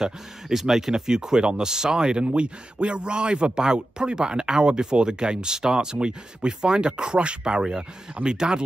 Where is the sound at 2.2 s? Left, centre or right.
Right.